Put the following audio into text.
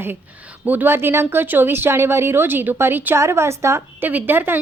आहेत. बुधवार दिनांक 24 जानेवारी रोजी दुपारी 4 वाजता ते विद्यार्थ्यांशी.